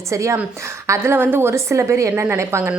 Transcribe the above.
சரியா? அதில் வந்து ஒரு சில பேர் என்ன நினைப்பாங்கன்னா,